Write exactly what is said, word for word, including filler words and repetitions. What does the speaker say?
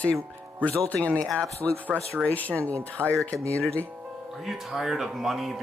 Resulting in the absolute frustration in the entire community? Are you tired of money?